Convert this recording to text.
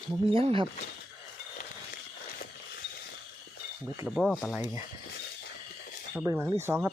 บ่มีหยังครับ เบิดระบ่ปลาไหลไง มาเบิ่งหลังที่สองครับ